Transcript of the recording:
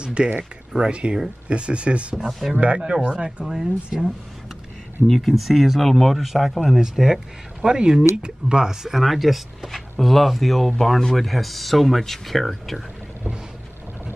Deck right here. This is his out there back door. Motorcycle is, yeah. And you can see his little motorcycle and his deck. What a unique bus. And I just love the old barnwood. Has so much character.